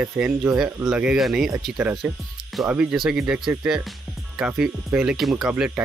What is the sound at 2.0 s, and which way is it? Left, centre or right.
Speech, centre.